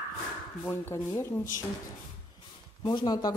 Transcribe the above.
Бонька нервничает. Можно так.